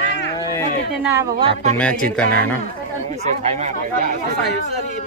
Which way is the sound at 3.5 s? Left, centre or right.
Right.